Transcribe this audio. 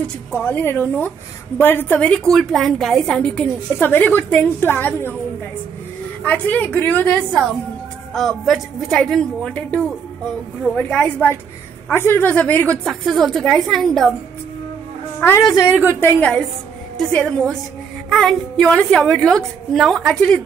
You call it, I don't know, but it's a very cool plant, guys, and it's a very good thing to have in your home, guys. Actually, I grew this which I didn't want it to grow it, guys, but actually it was a very good success also, guys, and it was a very good thing, guys, to say the most. And you want to see how it looks now? Actually,